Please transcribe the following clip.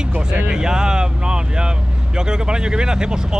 O sea que ya, no, ya, yo creo que para el año que viene hacemos.